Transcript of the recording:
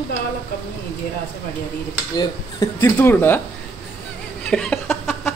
ದಾಲ ಕಮ್ಮಿ ಇದೆ ರಾಸೆ ಮಾಡಿ. ತಿರ್ತೂರ್ಡ.